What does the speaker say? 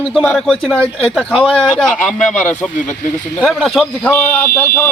আমি তোমারে কইছি না এটা খাওয়ায় এটা। আমি আমার সবজি বেচলে গেছি না। এ বেটা সবজি খাওয়া আর ডাল খাওয়া।